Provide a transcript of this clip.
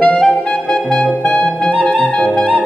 (no speech)